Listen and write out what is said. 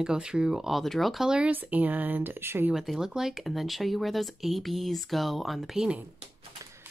Go through all the drill colors and show you what they look like, and then show you where those ABs go on the painting.